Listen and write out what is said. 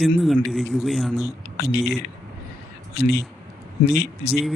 ചെന്ന് കണ്ടിരിക്കുകയാണ് അനിയെ. അനി, നീ ജീവി.